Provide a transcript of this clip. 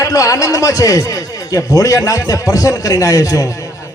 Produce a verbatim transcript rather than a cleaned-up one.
એટલો આનંદમાં છે કે ભોળિયાનાથને પ્રસન્ન કરીને આવ્યો છું.